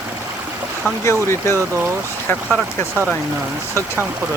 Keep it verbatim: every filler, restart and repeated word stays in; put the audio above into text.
한겨울이 되어도 새파랗게 살아있는 석창포를.